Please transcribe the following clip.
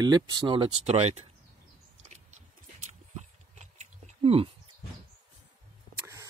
Lips. Now let's try it.